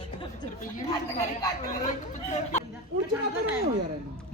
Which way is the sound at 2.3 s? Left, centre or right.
Left.